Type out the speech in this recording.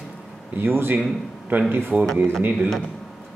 Using 24 gauge needle.